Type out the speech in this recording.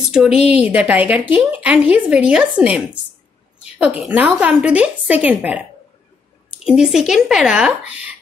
Story, The Tiger King and his various names. Okay, now come to the second para. In the second para,